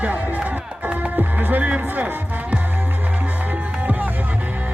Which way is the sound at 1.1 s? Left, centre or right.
Right.